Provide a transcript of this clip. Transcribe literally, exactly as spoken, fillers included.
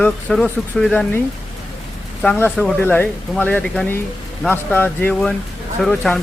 सर्व सुखसुविधांनी चांगलं असं हॉटेल आहे. तुम्हाला या ठिकाणी नाश्ता, जेवण सर्व छान.